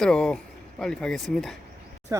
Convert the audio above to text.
빨리 가겠습니다. 자,